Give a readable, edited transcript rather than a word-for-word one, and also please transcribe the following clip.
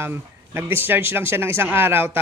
Nag-discharge lang siya ng isang araw.